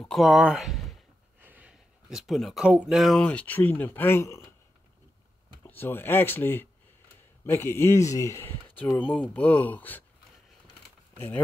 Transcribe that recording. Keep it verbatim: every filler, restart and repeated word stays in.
Car is putting a coat down, it's treating the paint. So it actually make it easy to remove bugs. And